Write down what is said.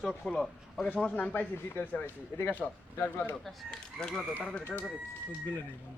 চোখ খুলো। ওকে, সমস্যা নাই, আমি পাইছি, ডিটেলসে পাইছি। এদিকে আসো, ড্রাগগুলো দাও, ড্রাগগুলো দাও, তাড়াতাড়ি তাড়াতাড়ি। সবগুলো নেই।